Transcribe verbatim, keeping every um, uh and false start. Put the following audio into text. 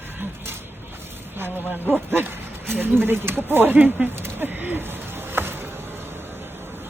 ทางระวังรถ เดี๋ยวจะไม่ได้กินข้าวโพด